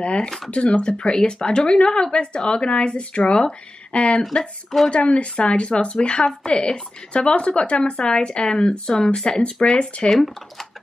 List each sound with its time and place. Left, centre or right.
0.7 s speech: left
4.4 s speech: centre
4.9 s speech: left
6.2 s speech: left